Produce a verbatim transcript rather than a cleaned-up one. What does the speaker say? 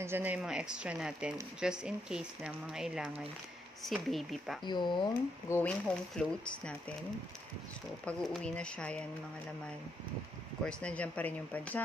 Nandiyan na yung mga extra natin just in case lang mangailangan si baby pa. Yung going home clothes natin. So, pag uuwi na siya, yan mga laman. Of course, nandiyan pa rin yung pajama.